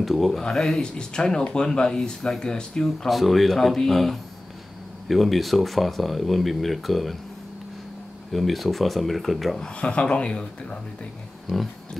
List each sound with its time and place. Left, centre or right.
0.0 s speech: centre
3.1 s speech: centre
8.3 s speech: centre
9.6 s speech: left
11.4 s speech: centre